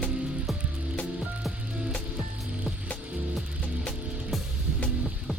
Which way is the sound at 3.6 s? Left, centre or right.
Left.